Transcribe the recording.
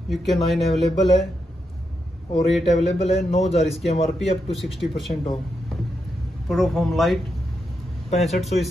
UK 9 available है और 8 available है। 9000 इसकी MRP, up to 60% off. Proform light 6500।